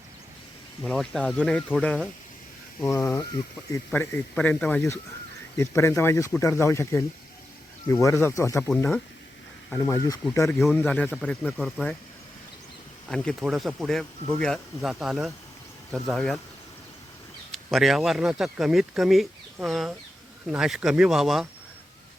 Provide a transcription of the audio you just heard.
मला वाटतं अजूनही थोडं इथपर्यंत माझी स्कूटर जाऊ शकेल. मी वर जातो आता पुन्हा आणि माझी स्कूटर घेऊन जाण्याचा प्रयत्न करतो आहे. आणखी थोडंसं पुढे बघूया, जाता आलं तर जाऊयात. पर्यावरणाचा कमीत कमी नाश कमी व्हावा.